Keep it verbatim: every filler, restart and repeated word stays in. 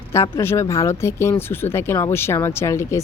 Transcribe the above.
তা আপনারা সবাই ভালো থাকেন, সুস্থ থাকেন। অবশ্যই আমার চ্যানেলটিকে।